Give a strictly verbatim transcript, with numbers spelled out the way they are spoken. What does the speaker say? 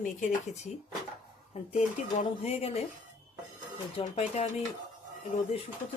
মেখে রেখেছি। তেলটি গরম হয়ে গেলে জলপাইটা আমি রোদে শুকোতে।